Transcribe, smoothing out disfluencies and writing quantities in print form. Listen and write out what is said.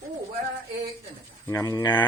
อู้ว่าเอกนั่นน่ะ ง